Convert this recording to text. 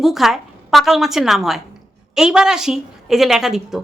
গু খায়, পাকাল মাছের নাম হয়। এইবার আসি এই যে ল্যাটাদীপ্ত।